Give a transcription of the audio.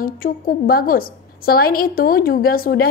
Cukup bagus. Selain itu juga sudah